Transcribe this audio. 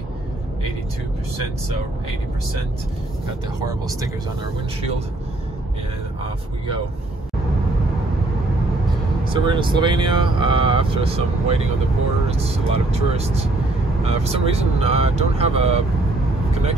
82%, so 80%. Got the horrible stickers on our windshield, and off we go. So we're in Slovenia after some waiting on the border. It's a lot of tourists. For some reason, I don't have a connection.